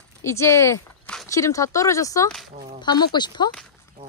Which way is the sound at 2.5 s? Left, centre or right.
Centre.